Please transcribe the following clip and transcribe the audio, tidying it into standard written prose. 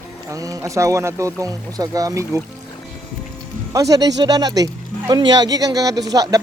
Ang asawa na to tong usa ka amigo. Unsa day sud ana te? Unya gikan ka ngadto sa.